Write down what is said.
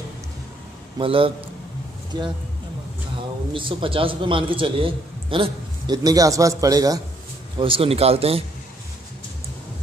मतलब क्या, हाँ 1950 रुपये मान के चलिए, है ना, इतने के आसपास पड़ेगा। और इसको निकालते हैं।